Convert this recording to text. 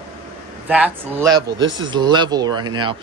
That's level. This is level right now.